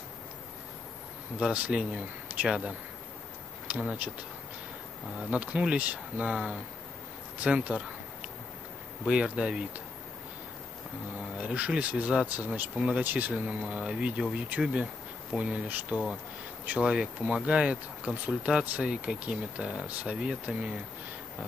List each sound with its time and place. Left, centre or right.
1.5 s speech: centre
5.3 s speech: right
9.0 s speech: centre
11.3 s speech: right
15.3 s speech: right